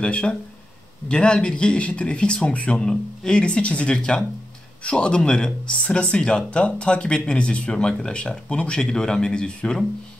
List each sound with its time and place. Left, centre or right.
0.0 s speech: centre